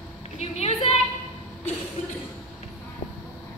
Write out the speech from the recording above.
Cue music!